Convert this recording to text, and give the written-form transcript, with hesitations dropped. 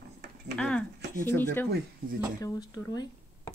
A, și de pui, zice. Niște usturoi.